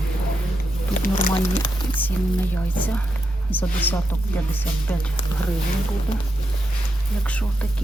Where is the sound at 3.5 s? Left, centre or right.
Centre.